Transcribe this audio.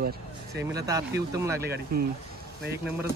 सेमीला तर अति उत्तम लागली गाडी. एक नंबर.